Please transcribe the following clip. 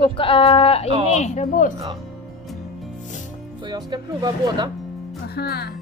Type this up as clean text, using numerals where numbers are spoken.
Buka ini rebus. Ja. Så jag ska prova båda. Aha.